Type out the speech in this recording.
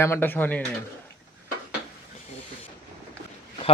আমারটা সহ নিয়ে নেন।